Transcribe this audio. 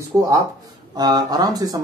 इसको आप आराम से समझ।